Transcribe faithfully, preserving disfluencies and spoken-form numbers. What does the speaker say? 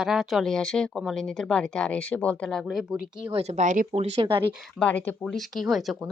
তারা চলে আসে কমলিনীদের বাড়িতে আর এসে বলতে লাগলো, এ বুড়ি, কি হয়েছে? বাইরে পুলিশের গাড়ি, বাড়িতে পুলিশ, কি হয়েছে? কোনো